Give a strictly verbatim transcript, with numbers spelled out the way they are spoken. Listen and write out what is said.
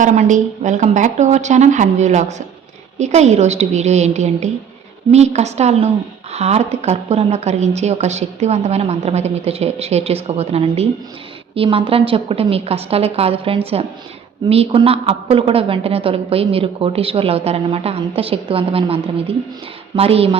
నమస్కారం అండి, welcome back to our channel Hanvi vlogs. ఇక ఈరోజు వీడియో ఏంటి అంటే, మీ కష్టాలను హారతి కర్పూరంలో కరిగించే ఒక శక్తివంతమైన మంత్రం అయితే మీతో షేర్ చేసుకోబోతున్నానండి. ఈ మంత్రాన్ని చెప్పుకుంటే మీ కష్టాలే కాదు ఫ్రెండ్స్, మీకున్న అప్పులు కూడా వెంటనే తొలగిపోయి మీరు కోటీశ్వర్లు అవుతారనమాట. అంత శక్తివంతమైన మంత్రం ఇది. మరి ఈ